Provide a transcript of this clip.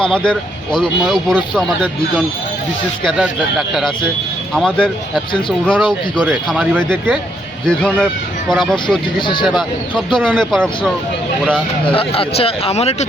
আমাদের উপরস্থ আমাদের দুজন বিশেষ ক্যাডার ডাক্তার আছে, আমাদের অ্যাবসেন্স ওনারাও কী করে খামারি ভাইদেরকে যে ধরনের পরামর্শ, চিকিৎসা সেবা, সব ধরনের পরামর্শ ওরা। আচ্ছা, আমার একটা